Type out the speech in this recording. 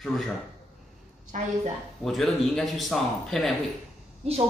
是不是？啥意思？我觉得你应该去上拍卖会。你手。